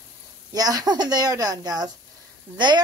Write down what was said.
Yeah, they are done, guys. They